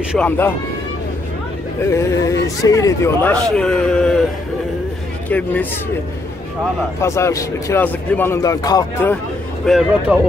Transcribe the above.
Şu anda seyrediyorlar. Gemimiz Pazar Kirazlık Limanı'ndan kalktı ve rota